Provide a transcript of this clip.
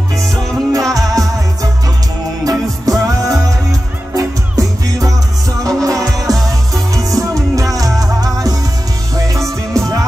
The summer nights, the moon is bright. Thinking about the summer nights, wasting time.